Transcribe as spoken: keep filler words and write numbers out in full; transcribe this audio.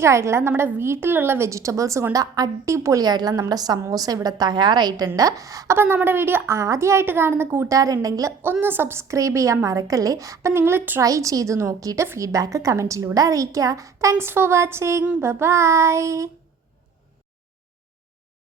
ആയിട്ടുള്ള നമ്മുടെ വീട്ടിലുള്ള വെജിറ്റബിൾസ് കൊണ്ട് അടിപൊളിയായിട്ടുള്ള നമ്മുടെ സമോസ ഇവിടെ തയ്യാറായിട്ടുണ്ട്. അപ്പം നമ്മുടെ വീഡിയോ ആദ്യമായിട്ട് കാണുന്ന കൂട്ടുകാരുണ്ടെങ്കിൽ ഒന്ന് സബ്സ്ക്രൈബ് ചെയ്യാൻ മറക്കല്ലേ. അപ്പം നിങ്ങൾ ട്രൈ ചെയ്ത് നോക്കിയിട്ട് ഫീഡ്ബാക്ക് കമൻറ്റിലൂടെ അറിയിക്കുക. Thanks for watching. Bye.